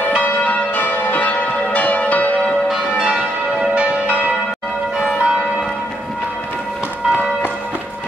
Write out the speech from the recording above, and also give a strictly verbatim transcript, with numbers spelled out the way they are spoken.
(no speech)